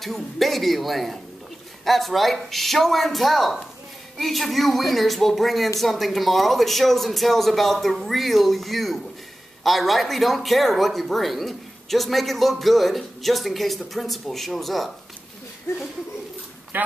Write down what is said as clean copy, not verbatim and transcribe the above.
To Babyland. That's right, show and tell. Each of you wieners will bring in something tomorrow that shows and tells about the real you. I rightly don't care what you bring. Just make it look good, just in case the principal shows up.